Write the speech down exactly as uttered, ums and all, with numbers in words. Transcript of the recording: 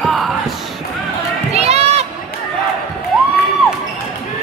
Gosh. D up!